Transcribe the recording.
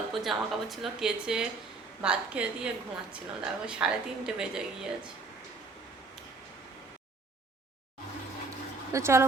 অল্প জামা কাপড় ছিল কেচে ভাত খেয়ে দিয়ে ঘুমাচ্ছিলাম। তারপর 3:30 বেজে গিয়েছে। তো চলো।